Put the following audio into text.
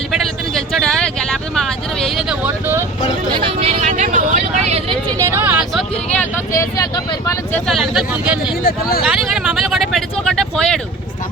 బిడ్డలు గెలిచాడా? లేకపోతే మా అందరూ వేయలేదు ఓట్లు. నేను అంటే మా వాళ్ళు కూడా ఎదిరించి నేను వాళ్ళతో తిరిగి, వాళ్ళతో చేసి, వాళ్ళతో పరిపాలన చేసి, వాళ్ళ వెనకాల తిరిగాను నేను. కానీ మమ్మల్ని కూడా పెట్టుకోకుండా పోయాడు.